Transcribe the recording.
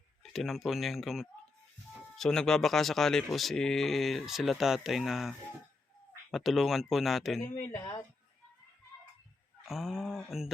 Titignan po niya yung gamot. So nagbabaka sakali po sila tatay na matulungan po natin. Mo yung lahat. Ah, ang